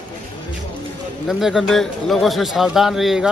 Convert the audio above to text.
गंदे गंदे लोगों से सावधान रहिएगा।